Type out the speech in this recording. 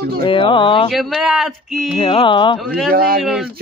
Jo. Kamarádky. Jo.